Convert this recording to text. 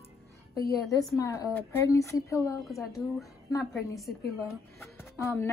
But yeah, this is my pregnancy pillow, because I do, not pregnancy pillow,